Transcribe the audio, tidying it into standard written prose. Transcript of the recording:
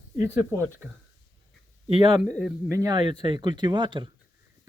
І цепочка. І я міняю цей культиватор.